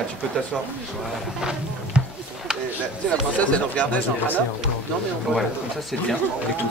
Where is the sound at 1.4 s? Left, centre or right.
Centre.